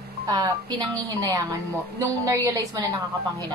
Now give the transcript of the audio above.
Pinanghihinayangan mo? Nung na-realize mo na nakakapanghinayang.